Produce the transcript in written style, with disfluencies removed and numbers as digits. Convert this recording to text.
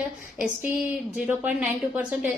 ST 0.92%.